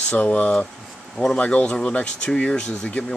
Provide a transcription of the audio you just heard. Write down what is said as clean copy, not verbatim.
So one of my goals over the next 2 years is to get me